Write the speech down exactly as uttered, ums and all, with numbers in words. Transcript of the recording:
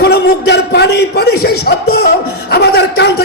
মুগ্ধের পানি পানি সেই শব্দ আমাদের কান থেকে।